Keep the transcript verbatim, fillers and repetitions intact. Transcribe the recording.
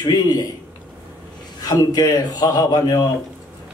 주인이 함께 화합하며.